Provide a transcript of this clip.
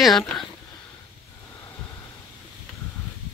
In.